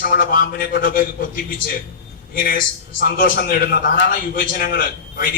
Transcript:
പാമ്പിനെ കൊണ്ടൊക്കെ കൊത്തിപ്പിച്ച് ഇങ്ങനെ സന്തോഷം നേടുന്ന ധാരാളം യുവജനങ്ങള്.